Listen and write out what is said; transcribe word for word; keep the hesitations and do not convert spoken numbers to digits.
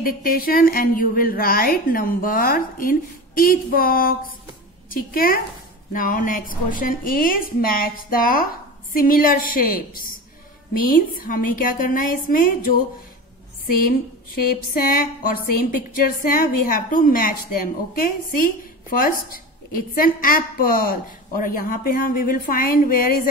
Dictation and you will write numbers in each box. ठीक है। Now next question is match the similar shapes. Means हमें क्या करना है इसमें जो सेम शेप्स हैं और सेम पिक्चर्स हैं, we have to match them. Okay, see first it's an apple और यहाँ पे हम we will find where is.